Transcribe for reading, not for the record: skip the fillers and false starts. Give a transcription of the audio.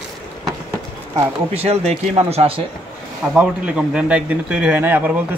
আর official দেখেই মানুষ আসে। আর বাবু টেলিকম ব্র্যান্ডটা একদিনে তৈরি হয় নাই, আবার বলতে।